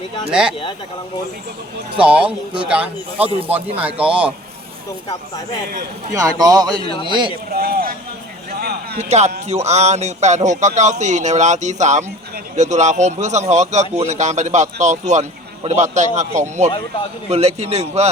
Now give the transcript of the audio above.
และ 2คือการเข้าตะลุมบอลที่หมายกอ ส่งกลับสายแพทย์ ที่หมายกอก็จะอยู่ตรงนี้ พิกัด QR 186994 ในเวลาตี 3เดือนตุลาคมเพื่อสร้างภาวะเกื้อกูลในการปฏิบัติต่อส่วนปฏิบัติแตกหักของหมวดปืนเล็กที่ 1 เพื่อ